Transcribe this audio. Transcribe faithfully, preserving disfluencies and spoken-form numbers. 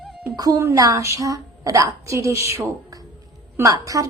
ঘুম না আসা রাত্রিরের শোক, মাথার।